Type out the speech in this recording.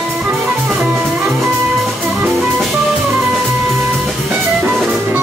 (no speech)